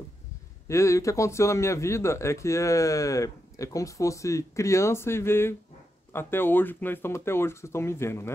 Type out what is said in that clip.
E o que aconteceu na minha vida é que é como se fosse criança e ver até hoje, que nós estamos até hoje, que vocês estão me vendo, né?